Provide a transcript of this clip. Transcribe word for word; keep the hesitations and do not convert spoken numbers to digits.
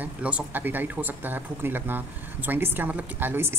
Loss of appetite हो सकता है, भूख नहीं लगना। जॉन्डिस क्या मतलब कि येलोइश।